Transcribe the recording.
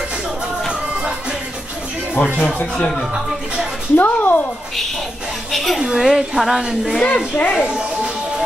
벌처럼 섹시하게. No. 왜 잘하는데? They're birds.